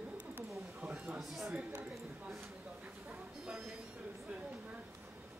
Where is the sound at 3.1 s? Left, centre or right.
Centre.